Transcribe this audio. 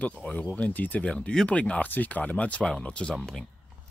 Euro Rendite, während die übrigen 80 gerade mal 200 zusammenbringen.